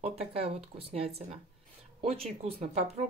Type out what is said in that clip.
Вот такая вот вкуснятина. Очень вкусно. Попробуйте.